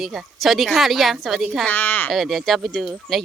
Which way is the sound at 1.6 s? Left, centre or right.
Left.